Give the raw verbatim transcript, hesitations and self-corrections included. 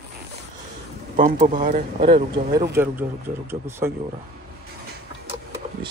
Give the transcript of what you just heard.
Pump बाहर है। अरे रुक जा भाई, रुक जा रुक जा रुक जा रुक जा, गुस्सा क्यों हो रहा।